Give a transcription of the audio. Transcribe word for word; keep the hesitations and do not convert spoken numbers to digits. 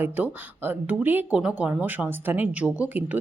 হয়তো দূরে কোনো কর্মসংস্থানের যোগও কিন্তু।